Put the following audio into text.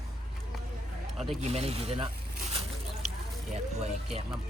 เอาแต่กี่แม่นี่ดีเลยนะ แจกถ้วยแจกน้ำ